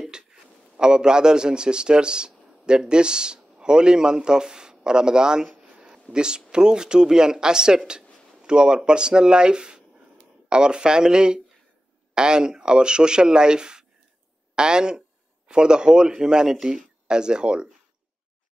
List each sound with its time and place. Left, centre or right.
0.0 s a man's voice: centre